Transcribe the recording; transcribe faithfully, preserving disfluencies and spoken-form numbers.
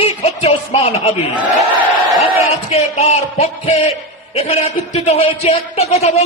হচ্ছে ওসমান হাদি। আমরা আজকে তার পক্ষে এখানে একত্রিত হয়েছে। একটা কথা।